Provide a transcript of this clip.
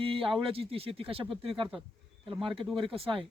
ही आवळ्याची ती शेती कशा पद्धतीने करतात, त्याला मार्केट वगैरे कसं आहे.